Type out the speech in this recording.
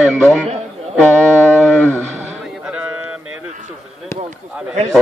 Eiendom og.